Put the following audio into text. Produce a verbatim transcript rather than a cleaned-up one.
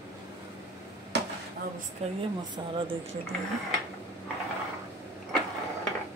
अब इसका ये मसाला देख लेते हैं।